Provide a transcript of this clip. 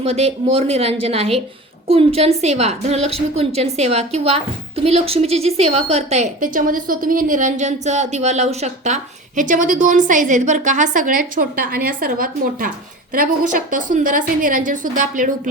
मध्ये मोर निरांजन आहे. कुंचन सेवा, धनलक्ष्मी कुंचन सेवा किंवा तुम्ही लक्ष्मीची जी सेवा करताय त्याच्यामध्ये सुद्धा तुम्ही हे निरांजनचा दिवा लावू शकता. ह्याच्यामध्ये दोन साईज आहेत बरं का, हा सगळ्यात छोटा आणि हा सर्वात मोठा. तर हा बघू शकता, सुंदर असे निरांजन सुद्धा आपल्याकडे उपलब्ध.